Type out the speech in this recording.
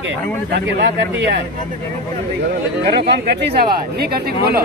बाकी वा करती यार। घरो काम करती सा वा, नी करती तो बोलो।